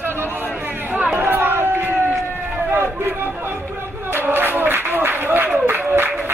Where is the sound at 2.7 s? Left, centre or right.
Right.